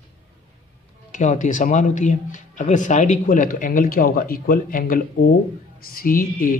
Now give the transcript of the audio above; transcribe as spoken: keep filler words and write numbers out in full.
क्या होती है, समान होती है। अगर साइड इक्वल है तो एंगल क्या होगा, equal. Angle O C A.